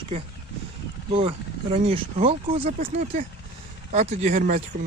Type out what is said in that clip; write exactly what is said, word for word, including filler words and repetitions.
Було раніше голку запихнути, а тоді герметиком.